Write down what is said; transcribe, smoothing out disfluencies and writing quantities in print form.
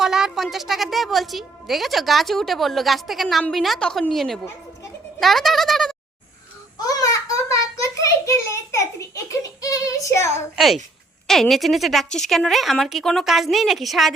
কলা আর 50 টাকা দে বলছি। দেখেছো গাছে উঠে পড়লো, গাছ থেকে নামবি না তখন নিয়ে নেবো। দাঁড়া দাঁড়া দাঁড়া। ও মা, ও মা, কোথায় গেলে? তাড়াতাড়ি এখানে এসো। এই এই নেচে নেচে ডাকছিস কেন রে? আমার কি কোনো কাজ নেই নাকি? সারাদিন।